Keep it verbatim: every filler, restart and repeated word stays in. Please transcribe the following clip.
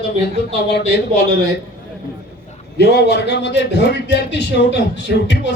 यांचंच नाव मला वाटतं हेच बॉलर आहेत. जेव्हा वर्गामध्ये ढ विद्यार्थी शेवट शेवटी.